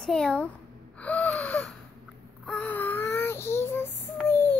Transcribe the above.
Tail. Aw, he's asleep.